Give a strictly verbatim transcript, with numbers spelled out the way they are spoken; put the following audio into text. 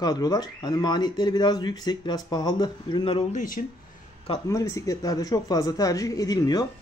Kadrolar. Hani maliyetleri biraz yüksek, biraz pahalı ürünler olduğu için katlanır bisikletlerde çok fazla tercih edilmiyor.